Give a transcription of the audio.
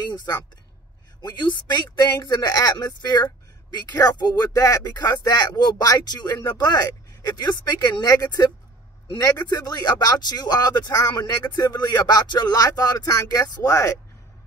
Something. When you speak things in the atmosphere, be careful with that, because that will bite you in the butt. If you're speaking negatively about you all the time or negatively about your life all the time, guess what?